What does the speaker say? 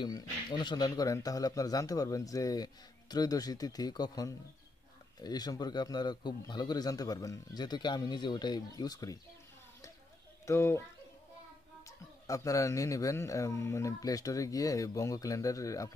অনুসন্ধান করেন তাহলে আপনারা জানতে পারবেন যে ত্রয়োদশী তিথি কখন, এই সম্পর্কে আপনারা খুব ভালো করে জানতে পারবেন, যেহেতু কি আমি নিজে ওটাই ইউজ করি। তো আপনারা নিয়ে নেবেন, মানে প্লে স্টোরে গিয়ে বঙ্গ ক্যালেন্ডার।